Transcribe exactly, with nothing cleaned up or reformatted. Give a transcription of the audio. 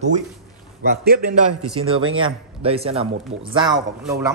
Túi. Và tiếp đến đây thì xin thưa với anh em, đây sẽ là một bộ dao và cũng lâu lắm.